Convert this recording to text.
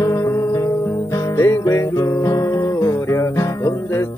Tengo en gloria, donde.